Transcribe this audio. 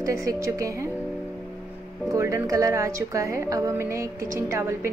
सीख चुके हैं, गोल्डन कलर आ चुका है। अब हम इन्हें एक किचन टॉवल पे।